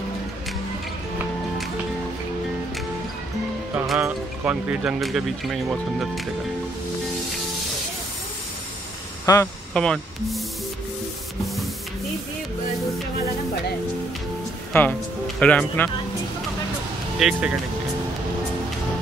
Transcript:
कहाँ कंक्रीट जंगल के बीच में ही बहुत सुंदर सी जगह है। हाँ, कम ऑन। ये दूसरा वाला ना बड़ा है। हाँ, रैंप ना। एक सेकंड, एक सेकंड।